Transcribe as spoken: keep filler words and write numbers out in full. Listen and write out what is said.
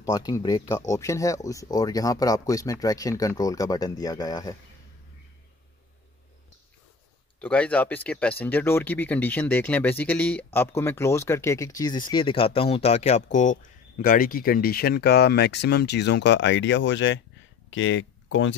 Parking brake का option है उस और यहाँ पर आपको इसमें ट्रैक्शन कंट्रोल का बटन दिया गया है। तो गाइज़, आप इसके पैसेंजर डोर की भी कंडीशन देख लें। बेसिकली आपको मैं क्लोज़ करके एक एक चीज़ इसलिए दिखाता हूँ ताकि आपको गाड़ी की कंडीशन का, मैक्सिमम चीज़ों का आइडिया हो जाए कि कौन सी।